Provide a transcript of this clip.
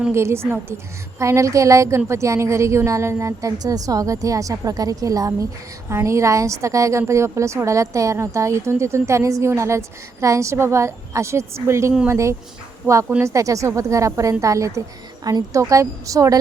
गेलीच नव्हती. फायनल केला एक गणपती आणि घरी घेऊन आला आणि त्यांचं स्वागत हे अशा प्रकारे केलं आम्ही. आणि रायांश तर काय गणपती बाप्पाला सोडायला तयार नव्हता. इथून तिथून त्यानेच घेऊन आला. रायांशचे बाबा असेच बिल्डिंगमध्ये वाकूनच त्याच्यासोबत घरापर्यंत आले ते आणि तो काय सोडायला.